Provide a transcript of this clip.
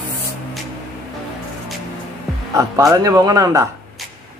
ആ പതഞ്ഞ് പൊങ്ങണ.